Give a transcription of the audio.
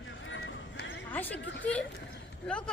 असे किती लोक.